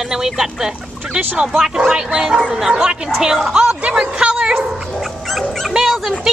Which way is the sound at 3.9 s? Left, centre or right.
Centre.